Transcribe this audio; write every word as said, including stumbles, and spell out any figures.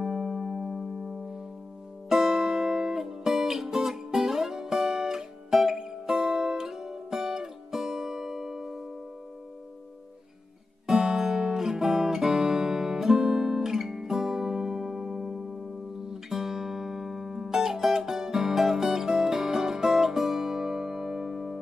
(no speech)